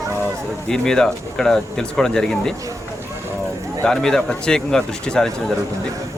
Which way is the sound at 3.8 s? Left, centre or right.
Centre.